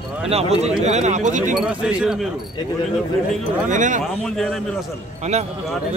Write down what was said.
అన్న, అపోజిట్ మీరు మామూలు చేయలే మీరు అసలు. అన్న.